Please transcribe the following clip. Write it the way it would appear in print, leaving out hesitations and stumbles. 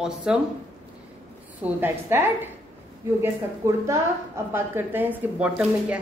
Awesome. So that's that. ये हो गया इसका कुर्ता। अब बात करते हैं इसके बॉटम में क्या।